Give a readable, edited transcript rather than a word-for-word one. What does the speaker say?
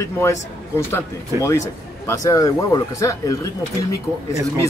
Ritmo es constante, como dice, pasea de huevo, lo que sea, el ritmo fílmico es el mismo.